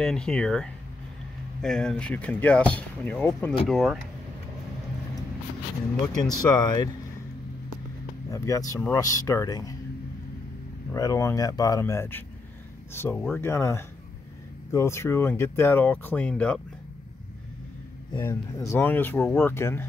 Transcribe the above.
In here, and as you can guess, when you open the door and look inside, I've got some rust starting right along that bottom edge. So we're gonna go through and get that all cleaned up. And as long as we're working,